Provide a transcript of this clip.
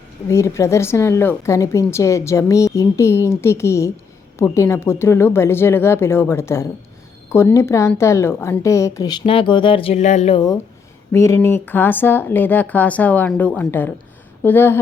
వీరి ప్రదర్శనల్లో కనిపించే జమీ ఇంటి ఇంటికి పుట్టిన పుత్రులు బలిజలుగా పిలువబడతారు. కొన్ని ప్రాంతాల్లో అంటే కృష్ణా, గోదావరి జిల్లాల్లో వీరిని ఖాసా లేదా ఖాసావాండు అంటారు.